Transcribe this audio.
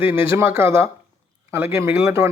ఇది నిజమా కాదా? అలాగే మిగిలినటువంటి